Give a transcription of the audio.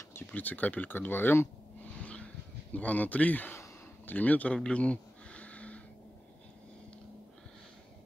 Теплицы капелька 2М, 2 на 3, 3 метра в длину.